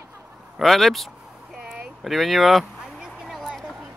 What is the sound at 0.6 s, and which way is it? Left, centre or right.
Speech, centre.